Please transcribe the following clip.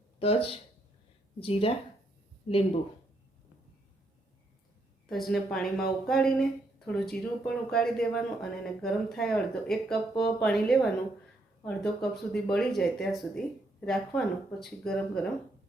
તજ, જીરા, લીંબુ. તજને પાણીમાં ઉકાળીને થોડું જીરું પણ ઉકાળી દેવાનું અને એને ગરમ થાય, અડધો એક કપ પાણી લેવાનું, અડધો કપ સુધી બળી જાય ત્યાં સુધી રાખવાનું, પછી ગરમ ગરમ.